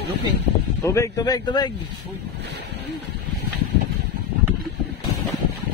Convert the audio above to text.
Tubig, tubig, tubig.